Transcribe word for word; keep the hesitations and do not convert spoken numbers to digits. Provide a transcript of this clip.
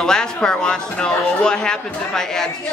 The last part wants to know, well, what happens if I add